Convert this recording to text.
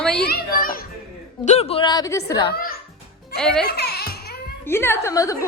Ama yine... Dur Buğra abi de sıra. Evet. Yine atamadı.